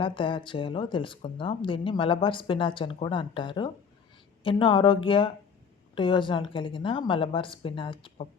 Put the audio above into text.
ఎలా తయారు చేయాలో తెలుసుకుందాం. దీన్ని మలబార్ స్పినాచ్ అని కూడా అంటారు. ఎన్నో ఆరోగ్య ప్రయోజనాలు కలిగిన మలబార్ స్పినాచ్ పప్పు.